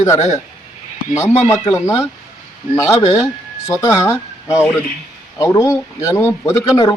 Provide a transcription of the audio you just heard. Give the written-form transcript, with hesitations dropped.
ಇದ್ದಾರೆ. ನಮ್ಮ ಮಕ್ಕಳನ್ನು ನಾವೇ ಸ್ವತಃ ಅವರು ಏನು ಬದುಕನ್ನು.